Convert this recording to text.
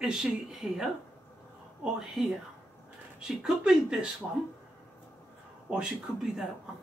Is she here or here? She could be this one, or she could be that one.